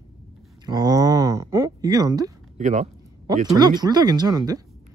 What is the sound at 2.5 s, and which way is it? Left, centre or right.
Speech, right.